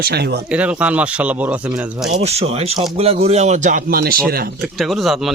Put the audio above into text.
শাহিওয়াল। এটা কান মার্শাল্লাহ বড় আছে মিনাজ ভাই। অবশ্যই সবগুলা গরু আমার জাত মানে সেরা। প্রত্যেকটা করে জাত মানে।